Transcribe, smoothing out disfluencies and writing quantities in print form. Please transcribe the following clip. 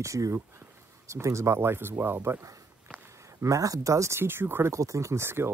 You some things about life as well. But math does teach you critical thinking skills.